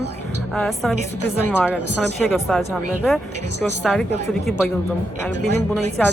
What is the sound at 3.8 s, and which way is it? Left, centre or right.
Speech, centre.